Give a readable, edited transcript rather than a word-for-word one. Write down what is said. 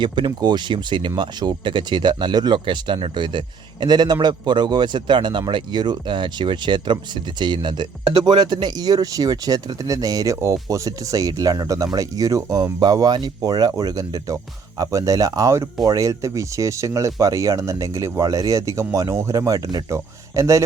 അയ്യപ്പനും കോശിയും സിനിമ ഷൂട്ടൊക്കെ ചെയ്ത നല്ലൊരു ലൊക്കേഷനാണ് കേട്ടോ ഇത്. എന്തായാലും നമ്മൾ പുറകുവശത്താണ് നമ്മൾ ഈ ഒരു ശിവക്ഷേത്രം സ്ഥിതി ചെയ്യുന്നത്. അതുപോലെ തന്നെ ഈ ഒരു ശിവക്ഷേത്രത്തിന്റെ നേരെ ഓപ്പോസിറ്റ് സൈഡിലാണ് കേട്ടോ നമ്മൾ ഈ ഒരു ഭവാനി പുഴ ഒഴുകുന്നുണ്ട് കേട്ടോ. അപ്പോൾ എന്തായാലും ആ ഒരു പുഴയിലത്തെ വിശേഷങ്ങൾ പറയുകയാണെന്നുണ്ടെങ്കിൽ വളരെയധികം മനോഹരമായിട്ടുണ്ട് കേട്ടോ. എന്തായാലും.